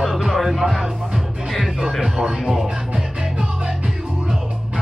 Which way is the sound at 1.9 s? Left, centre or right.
Centre.